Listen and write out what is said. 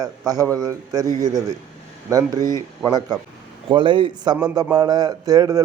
தகவல்கள் தெரிகிறது. நன்றி, வணக்கம். கொலை சம்பந்தமான தேடுதல்.